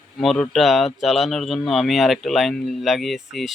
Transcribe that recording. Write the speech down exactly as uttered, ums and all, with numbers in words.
মোটরটা চালানোর জন্য আমি আরেকটা লাইন লাগিয়েছি।